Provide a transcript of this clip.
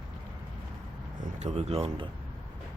Jak to wygląda.